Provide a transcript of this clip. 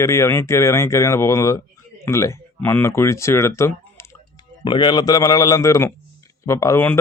ഇറങ്ങിക്കയറി ഇറങ്ങിക്കയറിയാണ് പോകുന്നത്. കണ്ടില്ലേ, മണ്ണ് കുഴിച്ചെടുത്തും നമ്മുടെ കേരളത്തിലെ മലകളെല്ലാം തീർന്നു. ഇപ്പം അതുകൊണ്ട്.